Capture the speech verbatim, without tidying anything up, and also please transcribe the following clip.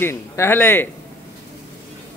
पहले।